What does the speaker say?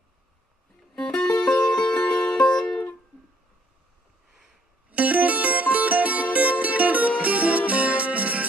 (no speech)